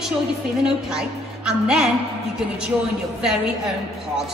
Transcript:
Sure you're feeling okay, and then you're going to join your very own pod.